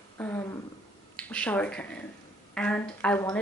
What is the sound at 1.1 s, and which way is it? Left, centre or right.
A woman's voice, centre.